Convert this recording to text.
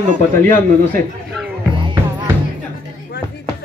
Pataleando, no sé.